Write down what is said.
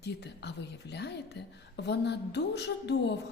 Діти, а виявляєте, вона дуже довга.